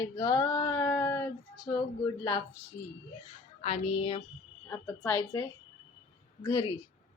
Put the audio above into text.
God, so good लापशी. आणि आता जायचंय घरी.